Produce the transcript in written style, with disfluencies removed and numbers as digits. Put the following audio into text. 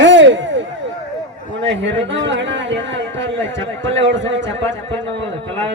ಅವನ ಹಿರಿದವಳ ಹಣ ಅದೇನ ಅಂತಾರಲ್ಲ, ಚಪ್ಪಲೆ ಹೊಡ್ಸೋ ಚಪಾತಿ ತಿನ್ನೋ ಕಲಾ.